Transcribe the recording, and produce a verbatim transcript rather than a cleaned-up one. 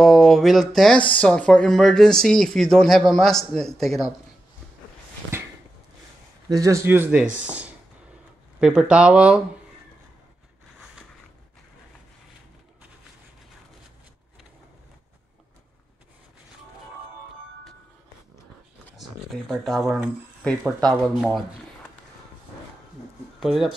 We'll test. So for emergency, if you don't have a mask, take it up. Let's just use this paper towel. Paper towel, paper towel mod. Put it up.